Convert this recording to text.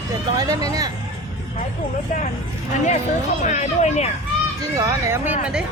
700ได้ไหมเนี่ย ขายถูกแล้วกัน อันเนี้ยซื้อเข้ามาด้วยเนี่ย จริงเหรอไหนเอามีดมาดิ